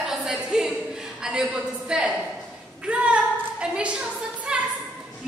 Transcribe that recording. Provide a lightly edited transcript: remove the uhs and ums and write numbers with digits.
Set him unable to stand. Grab a mission of success.